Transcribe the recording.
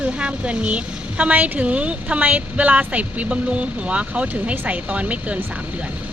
คือห้ามเกินนี้ทำไมเวลาใส่ปุ๋ยบำรุงหัวเขาถึงให้ใส่ตอนไม่เกิน 3 เดือน?